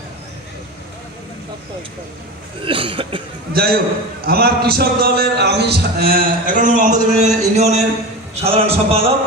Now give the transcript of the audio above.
যাই হোক, আমার কৃষক দলের আমি 11 নম্বর মোহাম্মদ ইউনিয়নের সাধারণ সম্পাদক।